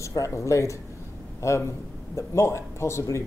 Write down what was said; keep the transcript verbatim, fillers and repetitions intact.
Scrap of lead um, that might possibly.